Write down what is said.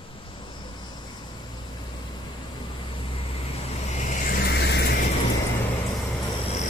(no speech)